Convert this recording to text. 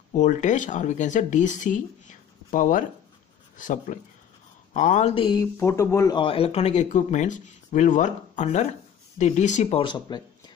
Voltage, or we can say DC power supply. All the portable electronic equipments will work under the DC power supply.